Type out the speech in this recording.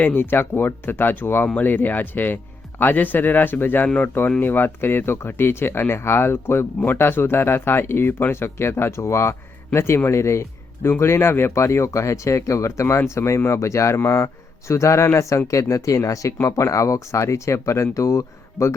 નીચા ક્વોટ થતા જોવા મળી રહ્યા છે. આજે સરેરાશ બજારનો ટોનની વાત કરીએ તો ઘટી છે અને હાલ કોઈ મોટા સુધારા થાય એવી પણ શક્યતા જોવા નથી મળી રહી. ડુંગળીના વેપારીઓ કહે છે કે વર્તમાન સમયમાં બજારમાં સુધારાના સંકેત નથી. નાસિકમાં પણ આવક સારી છે, પરંતુ.